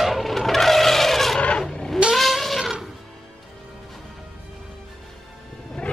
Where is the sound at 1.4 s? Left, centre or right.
Centre.